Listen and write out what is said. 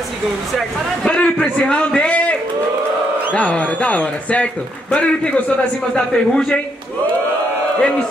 Segundos, certo? Barulho pra esse round! Da hora, certo? Barulho quem gostou das rimas da Ferrugem. MC.